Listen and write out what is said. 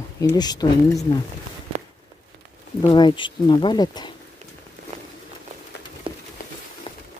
Или что, я не знаю. Бывает, что навалят.